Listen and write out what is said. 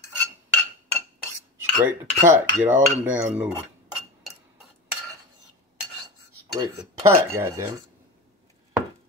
Scrape the pot. Get all them damn noodles. Scrape the pot, goddammit.